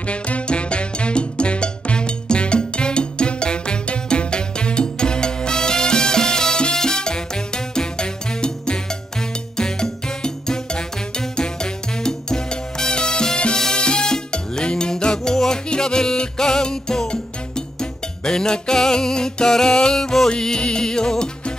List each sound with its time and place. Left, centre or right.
0.0 s music: left